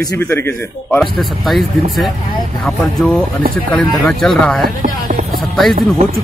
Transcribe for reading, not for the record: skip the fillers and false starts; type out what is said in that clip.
किसी भी तरीके से। और पिछले 27 दिन से यहाँ पर जो अनिश्चितकालीन धरना चल रहा है, 27 दिन हो चुके।